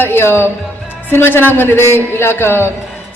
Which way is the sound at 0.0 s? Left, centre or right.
Left.